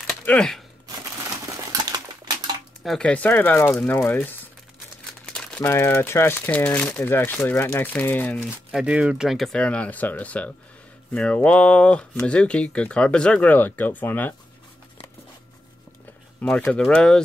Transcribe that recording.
Ugh. Okay, sorry about all the noise. My trash can is actually right next to me, and I do drink a fair amount of soda, so. Mirror Wall, Mizuki, good card. Berserk Gorilla, GOAT format. Mark of the Rose.